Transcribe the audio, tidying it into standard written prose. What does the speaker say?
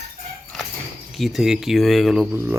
কি থেকে কি হয়ে গেল বুঝলাম।